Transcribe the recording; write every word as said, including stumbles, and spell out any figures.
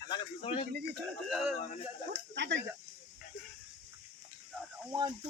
তাড়াতাড়ি যা। One.